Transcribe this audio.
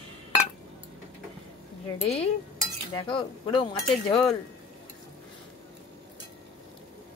Ready, দেখো পুরো মাছের ঝোল।